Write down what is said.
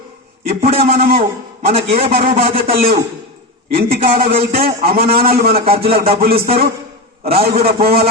ఇప్పుడే మనకి ఏ బరువు బాధ్యతలు లేవు. ఇంటికాడ వెళ్తే అమ్మ నాన్నలు మన ఖర్చులకు డబ్బులు ఇస్తారు. రాయగూడ పోవాలా.